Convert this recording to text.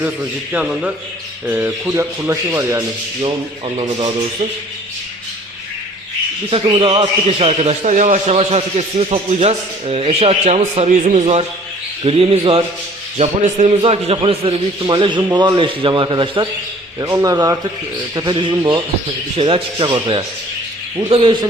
Görüyorsunuz ciddi anlamda kurlaşı var yani. Yoğun anlamda daha doğrusu. Bir takımı daha attık eşe arkadaşlar. Yavaş yavaş artık hepsini toplayacağız. Eşe atacağımız sarı yüzümüz var. Grimiz var. Japoneslerimiz var ki Japonesleri büyük ihtimalle jumbolarla eşleyeceğim arkadaşlar. Onlar da artık tepeli jumbo bir şeyler çıkacak ortaya. Burada bir eşleme.